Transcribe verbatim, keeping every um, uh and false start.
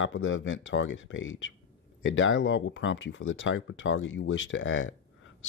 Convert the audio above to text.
Top of the event targets page. A dialog will prompt you for the type of target you wish to add.